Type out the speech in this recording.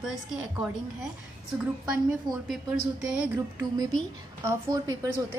Papers के according है। So group 1 में 4 पेपर्स होते हैं, ग्रुप 2 में भी 4 पेपर्स होते हैं।